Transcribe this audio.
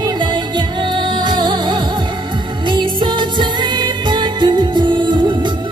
来呀，你说嘴巴嘟嘟。